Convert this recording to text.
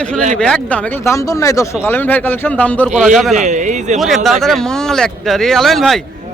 শুনে নিবে একদম, এগুলো দাম দর নাই দর্শক। আলামিন ভাইয়ের কালেকশন দাম দর করা যাবে না। ওরে এই যে মাল দেখেন। দাদারে মাল একটা রে আলামিন ভাই।